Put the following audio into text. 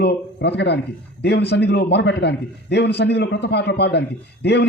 బ్రతకడానికి, దేవుని సన్నిధిలో మొరపెట్టడానికి, దేవుని సన్నిధిలో క్రొత్త పాటలు పాడడానికి, దేవుని.